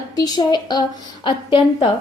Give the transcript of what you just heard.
अतिशय अत्यंत.